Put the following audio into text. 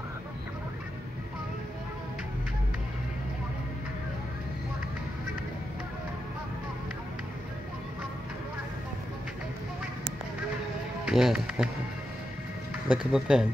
Yeah. Flick of a pen.